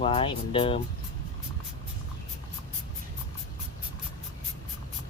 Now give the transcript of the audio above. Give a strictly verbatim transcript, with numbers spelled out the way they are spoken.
ไว้เหมือนเดิม